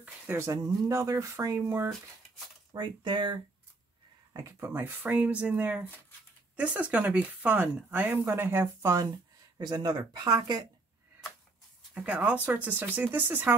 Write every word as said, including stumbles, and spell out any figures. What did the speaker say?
There's another framework right there. I could put my frames in there. This is gonna be fun. I am gonna have fun. There's another pocket. I've got all sorts of stuff. See, this is how